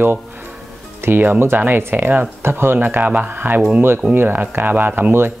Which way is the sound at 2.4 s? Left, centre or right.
Right.